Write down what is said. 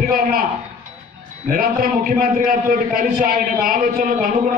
ఉన్నా నిరంతరం ముఖ్యమంత్రి గారితో కలిసి ఆయన ఆలోచనలకు అనుగుణంగా.